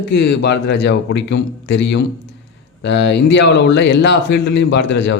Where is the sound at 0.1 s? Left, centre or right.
Left.